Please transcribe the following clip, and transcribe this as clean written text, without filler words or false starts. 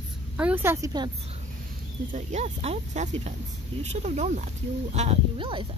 Are you a sassy pants? He said, yes, I am sassy pants. You should have known that. You realize that.